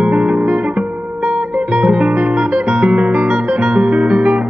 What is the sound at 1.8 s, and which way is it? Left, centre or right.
Music, right.